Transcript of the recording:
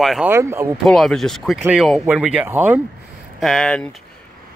Way home, I will pull over just quickly or when we get home and